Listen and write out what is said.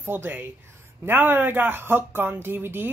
Day. Now that I got hooked on DVD,